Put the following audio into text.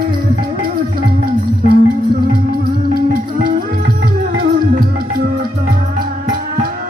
পুরুষং তং প্রণমামি।